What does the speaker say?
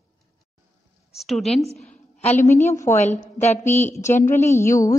Students, aluminium foil that we generally use